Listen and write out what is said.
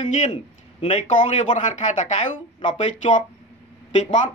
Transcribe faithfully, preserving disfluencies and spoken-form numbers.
ញៀននៃកងរាជអាវុធហត្ថខេត្តតាកែវ ដល់ពេលជាប់ពីបទ។